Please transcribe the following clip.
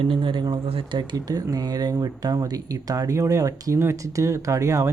കാര്യങ്ങളൊക്കെ സെറ്റാക്കിയിട്ട് നേരെ അങ്ങ് വിട്ടാൽ മതി. ഈ തടി അവിടെ ഇറക്കിയെന്ന് വെച്ചിട്ട് തടി അവൻ.